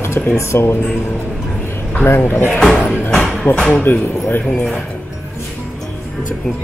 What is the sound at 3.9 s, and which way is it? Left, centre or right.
Speech, left.